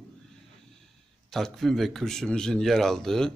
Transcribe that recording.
Takvim ve kürsümüzün yer aldığı.